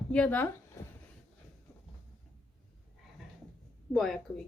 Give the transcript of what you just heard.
Ya da bu ayakkabıyı.